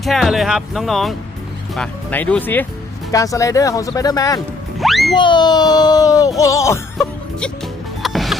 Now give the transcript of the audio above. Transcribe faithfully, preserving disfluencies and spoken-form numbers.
แช่เลยครับน้องๆ ไปไหนดูซิการสไลเดอร์ของสไปเดอร์แมน ว้าวโอ้